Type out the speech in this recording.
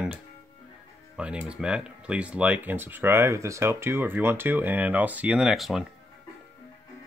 My name is Matt. Please like and subscribe if this helped you or if you want to, and I'll see you in the next one.